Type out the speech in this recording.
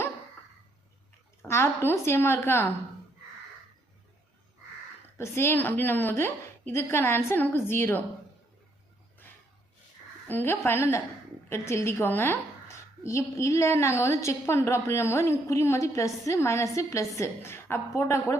R டூவும் சேமாக இருக்கா? இப்போ சேம் அப்படின்னும் போது இதுக்கான ஆன்சர் நமக்கு ஜீரோ. இங்கே ஃபைனல் எடுத்து எழுதிக்கோங்க. இல்லை, நாங்கள் வந்து செக் பண்ணுறோம் அப்படின்னும் போது நீங்கள் குறி மாதிரி plus, minus, plus அப்போ போட்டால் கூட.